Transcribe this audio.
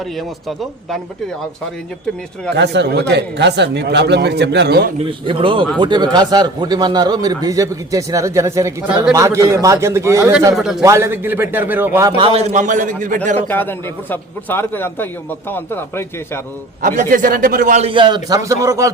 ఏమొస్తుందో దాన్ని బట్టి సార్ ఏం చెప్తే మినిస్టర్ గారు కాదు సార్, ఓకే కాదు సార్, మీ ప్రాబ్లం మీరు చెప్పినారు. ఇప్పుడు కూటమి కాదు సార్, కూటమి అన్నారు, మీరు బీజేపీకి ఇచ్చేసినారు, జనసేనకి ఇచ్చినారు, మాకెందుకు ఇయ్యలేదు సార్? వాళ్ళు ఎందుకు నిలబెట్టారు మీరు? మమ్మల్ని ఎందుకు నిలబెట్టారు? కాదండి, ఇప్పుడు సార్ అంతా మొత్తం అంతా అప్లై చేశారు. అప్లై చేశారంటే మరి వాళ్ళు ఇక సంవత్సరం వరకు వాళ్ళు.